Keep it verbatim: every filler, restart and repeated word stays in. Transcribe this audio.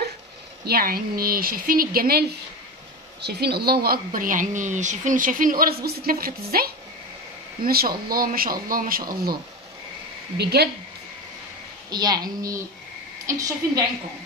يعني شايفين الجمال، شايفين الله أكبر، يعني شايفين شايفين القرص بص اتنفخت إزاي، ما شاء الله ما شاء الله ما شاء الله بجد. يعني انتوا شايفين بعينكم.